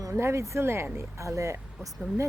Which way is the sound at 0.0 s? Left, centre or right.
Right.